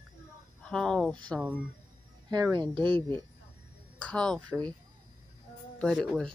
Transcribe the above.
Haul some Harry and David coffee, but it was.